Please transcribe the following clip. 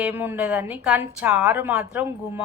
ఏముండదని, కానీ చారు మాత్రం గుమ.